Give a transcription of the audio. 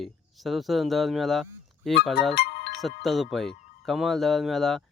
सर्वसाधारण दर मिळाला 1070 रुपये. कमाल दर मिळाला.